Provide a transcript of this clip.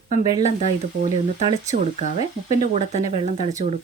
അപ്പം വെള്ളം ദാ ഇതുപോലെ ഒന്ന് തളിച്ചു കൊടുക്കാവേ. ഉപ്പിന്റെ കൂടെ തന്നെ വെള്ളം തളിച്ചു കൊടുക്കുക.